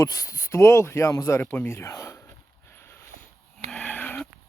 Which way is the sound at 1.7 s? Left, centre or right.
Left.